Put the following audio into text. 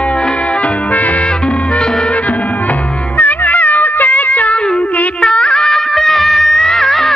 ណាញ់មកចែចង់គេតាម។